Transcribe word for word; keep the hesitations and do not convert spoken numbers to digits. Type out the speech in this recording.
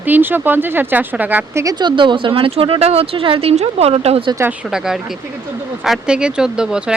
তিনশো পঞ্চাশ আর চারশো টাকা, আট থেকে চোদ্দ বছর, মানে ছোটটা হচ্ছে সাড়ে তিনশো, বড়টা হচ্ছে চারশো টাকা আর কি। আট থেকে চোদ্দ বছর।